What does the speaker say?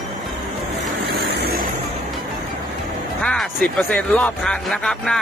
50%รอบคันนะครับหน้า